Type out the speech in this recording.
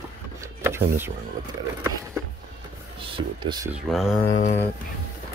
Turn this around and look at it. See what this is, right?